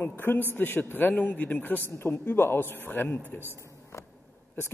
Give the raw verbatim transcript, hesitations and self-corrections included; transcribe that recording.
Und künstliche Trennung, die dem Christentum überaus fremd ist. Es